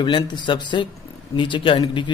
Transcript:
Wavelength सबसे नीचे क्या?